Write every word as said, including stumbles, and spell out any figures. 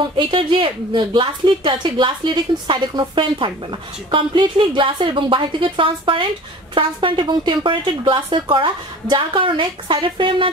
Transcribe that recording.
এটার যে গ্লাস লিডটা আছে, গ্লাস লিডে কিন্তু সাইডে কোনো ফ্রেম থাকবে না, কমপ্লিটলি গ্লাসের এবং বাইরে থেকে ট্রান্সপারেন্ট ট্রান্সপারেন্ট এবং টেম্পারেটেড গ্লাসের করা, যার কারণে সাইডে ফ্রেম না।